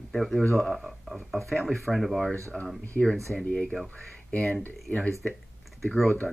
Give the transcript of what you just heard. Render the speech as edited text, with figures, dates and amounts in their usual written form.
There was a family friend of ours here in San Diego, and you know, the girl had done